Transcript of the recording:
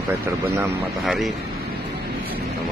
Sampai terbenam matahari.